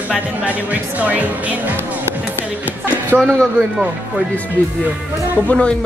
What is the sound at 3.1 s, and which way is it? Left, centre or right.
Speech, centre.